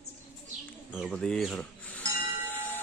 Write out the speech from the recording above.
Narmade Har.